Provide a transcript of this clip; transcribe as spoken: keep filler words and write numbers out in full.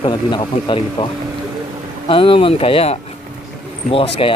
Ko na din nakapunta rito. Ano naman kaya? Bukas kaya?